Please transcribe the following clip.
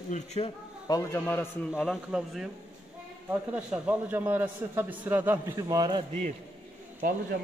Ülkü, Ballıca Mağarası'nın alan kılavuzuyum. Arkadaşlar, Ballıca Mağarası tabi sıradan bir mağara değil. Ballıca